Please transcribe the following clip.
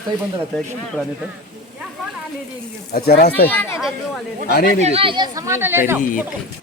रास्ता ही बंद रहता है क्या ऊपर आने तक? अच्छा, रास्ता है, आने नहीं देते. तरीही येथे.